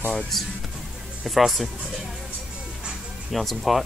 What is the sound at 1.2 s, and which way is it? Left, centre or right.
Speech, centre.